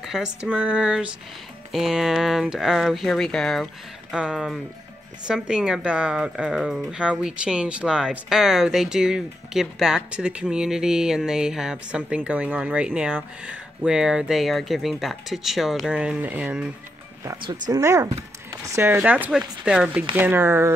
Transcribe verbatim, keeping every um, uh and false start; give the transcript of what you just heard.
Customers, and oh, here we go. Um, something about, oh, how we change lives. Oh, they do give back to the community, and they have something going on right now where they are giving back to children, and that's what's in there. So that's what's their beginner.